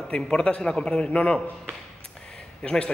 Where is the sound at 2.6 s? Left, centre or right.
Centre.